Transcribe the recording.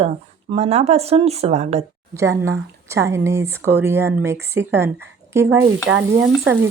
मनापासून स्वागत. ज्यांना चायनीज, कोरियन, मेक्सिकन किंवा इटालियन चवी.